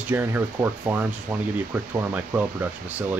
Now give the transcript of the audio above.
Jaron here with Corc Farms. Just want to give you a quick tour of my quail production facility.